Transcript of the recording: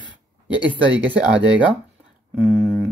ये इस तरीके से आ जाएगा।